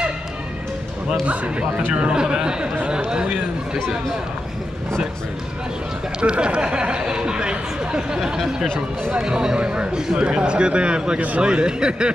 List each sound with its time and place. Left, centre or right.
1.2 s speech: right
6.2 s speech: centre